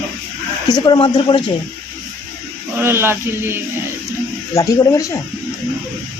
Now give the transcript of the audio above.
কিছু করে মারধর করেছে? ওরা লাঠি নিয়ে মেরেছে। লাঠি করে মেরেছে?